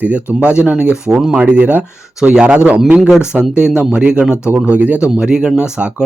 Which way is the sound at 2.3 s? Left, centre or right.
Centre.